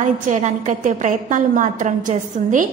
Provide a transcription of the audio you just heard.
చేయడానికైతే ప్రయత్నాలు మాత్రం చేస్తుంది.